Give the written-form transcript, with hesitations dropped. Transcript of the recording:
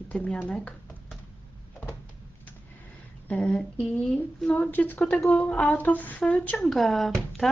Tymianek. I no, dziecko tego, a to wciąga, tak?